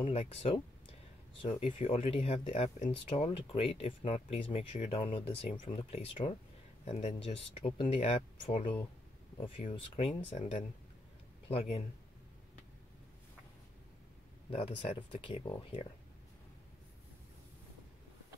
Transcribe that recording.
Like so. So if you already have the app installed, great. If not, please make sure you download the same from the Play Store, and then just open the app, follow a few screens, and then plug in the other side of the cable here.